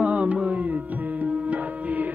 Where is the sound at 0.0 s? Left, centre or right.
Right.